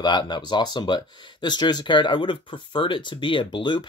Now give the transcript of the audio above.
That, and that was awesome. But this jersey card, I would have preferred it to be a blue.